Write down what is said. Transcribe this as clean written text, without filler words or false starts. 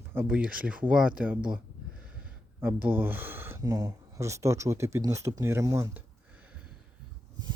Або їх шліфувати, або, ну, розточувати під наступний ремонт.